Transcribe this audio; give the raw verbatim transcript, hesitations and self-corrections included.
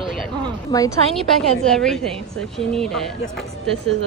Really good. My tiny bag has everything, so if you need it, Yes, please. This is.